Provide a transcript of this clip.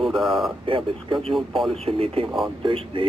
They have a scheduled policy meeting on Thursday.